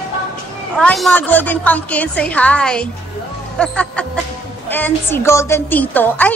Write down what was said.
Ay, mga golden pumpkin, say hi. And si Golden Tito. Ay,